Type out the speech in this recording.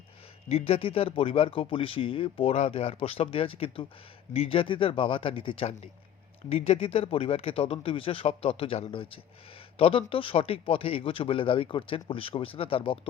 নির্যাতিতার পরিবারকেও পুলিশি পোড়া দেওয়ার প্রস্তাব দেওয়া হয়েছে, কিন্তু নির্যাতিতার বাবা তা নিতে চাননি। নির্যাতিতার পরিবারকে তদন্ত বিষয়ে সব তথ্য জানানো হয়েছে। তদন্ত সঠিক পথে এগোচ্ছে বলে দাবি করছেন পুলিশ কমিশনার। তার বক্তব্য।